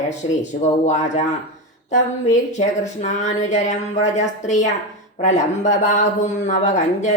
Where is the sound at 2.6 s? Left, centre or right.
Left.